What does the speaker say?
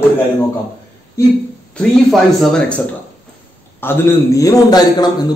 ഒരു കാര്യം നോക്കാം. ഈ 3, 5, 7 എക്സെട്ര അതിന് നിയമം ഉണ്ടായിരിക്കണം എന്ന്.